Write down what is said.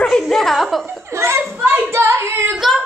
Right now. If I die, you're gonna.